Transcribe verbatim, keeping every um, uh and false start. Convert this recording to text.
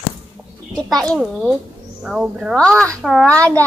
Kita ini mau berolahraga.